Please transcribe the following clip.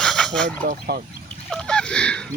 What the fuck?